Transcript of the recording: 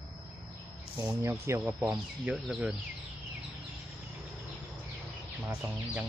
โอ้เงี้ยวเขี้ยวกระปอมเยอะเหลือเกิน มาตรงยัง